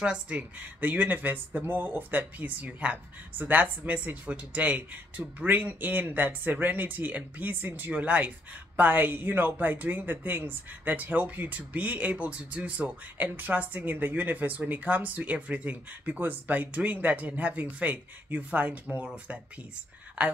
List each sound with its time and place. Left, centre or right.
0.0 s speech: centre
0.4 s speech: right
19.0 s speech: centre